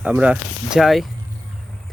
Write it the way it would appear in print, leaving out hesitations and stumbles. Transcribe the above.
আমরা যাই।